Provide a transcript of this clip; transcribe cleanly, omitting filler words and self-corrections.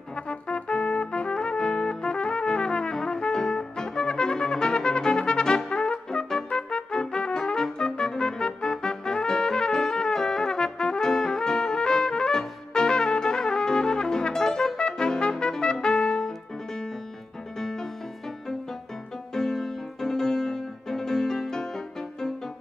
(no speech)